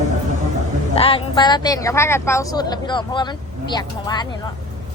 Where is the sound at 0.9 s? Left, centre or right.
Centre.